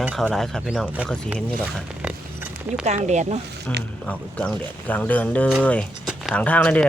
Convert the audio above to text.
งเขาหลายค่ะพี่น้องแต่ก็สิเห็นอยู่ดอกค่ะ อยู่กลางแดดเนาะ ออกกลางแดดกลางเดินเลยกลางทางนั่นเด้อ